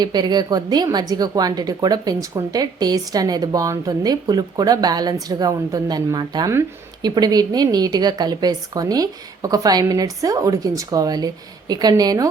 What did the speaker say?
పెరిగే కొద్దీ మజ్జిగ క్వాంటిటీ కూడా పెంచుకుంటే టేస్ట్ అనేది బాగుంటుంది, పులుపు కూడా బ్యాలెన్స్డ్గా ఉంటుందన్నమాట. ఇప్పుడు వీటిని నీట్గా కలిపేసుకొని ఒక 5 మినిట్స్ ఉడికించుకోవాలి. ఇక్కడ నేను